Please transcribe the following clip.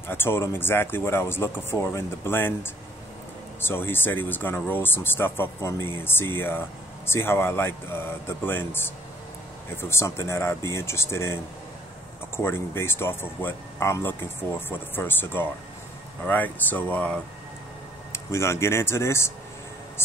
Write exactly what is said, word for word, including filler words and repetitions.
I told him exactly what I was looking for in the blend. So he said he was gonna roll some stuff up for me and see, uh, see how I liked uh, the blends, if it was something that I'd be interested in, according based off of what I'm looking for for the first cigar. All right, so uh, we're gonna get into this.